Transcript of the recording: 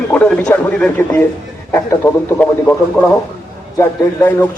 কোর্টের বিচারপতিদেরকে দিয়ে একটা তদন্ত কমিটি গঠন করা হোক, যার ডেডলাইন হোক।